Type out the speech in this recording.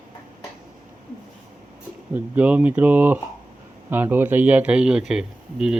જો મિત્રો, હાંડવો તૈયાર થઈ ગયો છે ધીરે.